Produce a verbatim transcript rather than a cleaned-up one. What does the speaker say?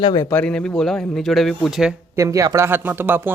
પેલા વેપારીને બી બોલાવો, એમની જોડે બી પૂછે, કેમ કે આપણા હાથમાં તો બાપુ.